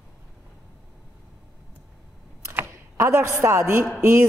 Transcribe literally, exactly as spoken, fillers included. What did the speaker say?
Other study is